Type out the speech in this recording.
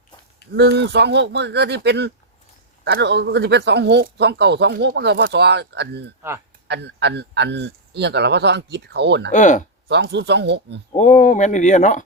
126 มันก็ที่เป็น ตัดออกก็ที่เป็น 26 29 26 มันก็ พ.ศ. อันเอียงกับพ.ศ. อังกฤษเขาน่ะ เออ 2026 โอ้ แม่นอีหลีอะเนาะ